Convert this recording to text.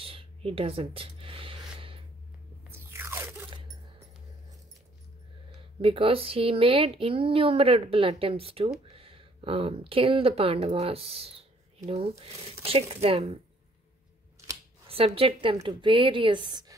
He doesn't. Because he made innumerable attempts to kill the Pandavas, you know, trick them, subject them to various